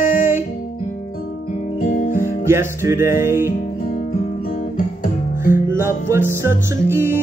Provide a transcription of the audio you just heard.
Yesterday, love was such an